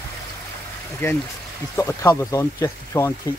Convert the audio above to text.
Again, he's got the covers on just to try and keep